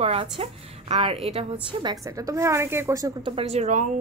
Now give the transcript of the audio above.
করা আছে। আর এটা হচ্ছে ব্যাক সাইডটা। তো ভাই অনেকে কোশ্চেন করতে পারে যে রং